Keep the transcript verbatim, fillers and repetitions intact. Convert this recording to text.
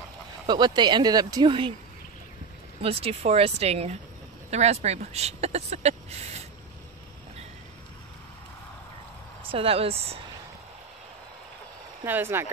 But what they ended up doing was deforesting the raspberry bushes. So that was that was not great.